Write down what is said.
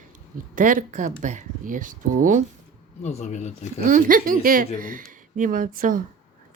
Literka B jest tu. No za wiele tej raczej się nie Nie. spodziewam. Nie ma co.